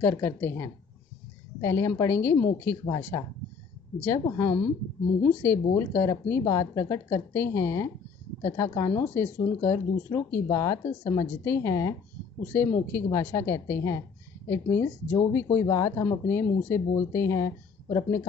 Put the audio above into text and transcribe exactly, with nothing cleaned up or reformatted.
कर करते हैं। पहले हम पढ़ेंगे मौखिक भाषा। जब हम मुंह से बोलकर अपनी बात प्रकट करते हैं तथा कानों से सुनकर दूसरों की बात समझते हैं, उसे मौखिक भाषा कहते हैं। It means जो भी कोई बात हम अपने मुंह से बोलते हैं और अपने।